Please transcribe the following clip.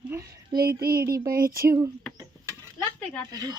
लई ते इडी बायाची. लागतंय का आता?